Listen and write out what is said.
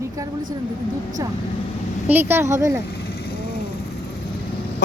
Liquor বলেছিলাম তো, দুধ চা। লিকার হবে না। ও।